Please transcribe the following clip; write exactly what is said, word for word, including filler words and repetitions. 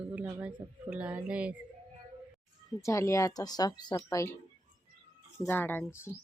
गुलाबाचं फुलं आले. झाली आता साफसफाई झाडांची.